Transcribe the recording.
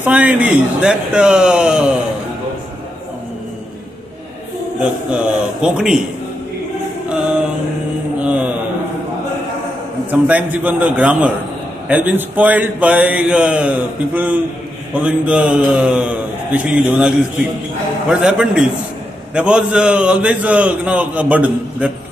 Find is that the Konkani, sometimes even the grammar, has been spoiled by people following the especially Devanagari script. What has happened is there was always a burden that.